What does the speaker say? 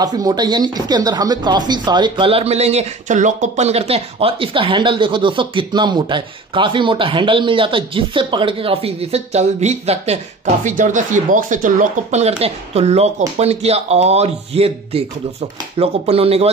काफी मोटा, यानी इसके अंदर हमें काफी सारे कलर मिलेंगे। चलो लॉक ओपन करते हैं और इसका हैंडल देखो दोस्तों कितना मोटा है, काफी मोटा हैंडल मिल जाता है जिससे पकड़ के काफी इजी से चल भी सकते हैं। काफी जबरदस्त ये बॉक्स है। चलो लॉक ओपन करते हैं। तो लॉक ओपन किया और ये देखो दोस्तों लॉक ओपन होने के बाद।